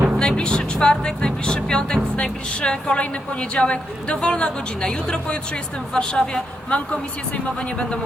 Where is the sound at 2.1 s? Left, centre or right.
Centre.